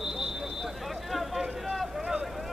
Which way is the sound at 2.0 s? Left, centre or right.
Right.